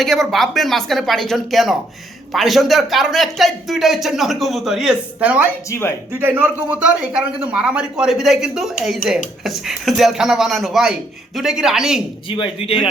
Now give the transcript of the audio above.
অনেকে আবার ভাববেন মাঝখানে পার্টিশন কেন? পার্টিশন দেওয়ার কারণে একটাই, দুইটাই হচ্ছে নর কবুতর। ইয়েস, তাই না ভাই? জি ভাই। দুইটাই নর কবুতর, এই কারণে কিন্তু মারামারি করে বিদায় কিন্তু এই যে জেলখানা বানানো। ভাই, দুইটাই কি রানিং? জি ভাই, দুইটাই।